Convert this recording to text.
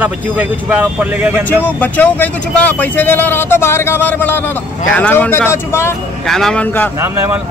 बच्ची को कहीं को छुपा ऊपर ले गया? बच्चे को कहीं को छुपा, पैसे देना रहा तो बाहर का बाहर बढ़ाना था। क्या नाम है उनका? छुपा। क्या नाम है उनका? नाम नहीं मालूम।